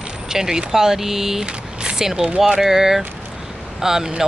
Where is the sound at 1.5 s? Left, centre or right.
Right.